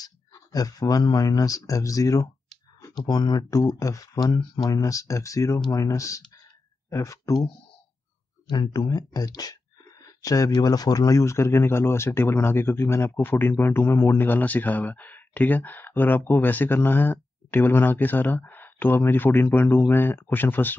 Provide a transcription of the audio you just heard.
F1 minus F0 upon में 2 F1 minus F0 minus F2 into में H। चाहे अब ये वाला फॉर्मूला यूज़ करके निकालो ऐसे टेबल बना के, क्योंकि मैंने आपको 14.2 में मोड निकालना सिखाया हुआ है, ठीक है। अगर आपको वैसे करना है टेबल बना के सारा, तो आप मेरी 14.2 में क्वेश्चन फर्स्ट।